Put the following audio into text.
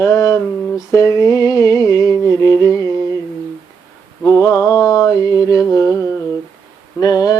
Hem sevinirdik. Bu ayrılık ne?